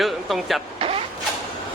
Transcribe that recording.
อะต้องจัด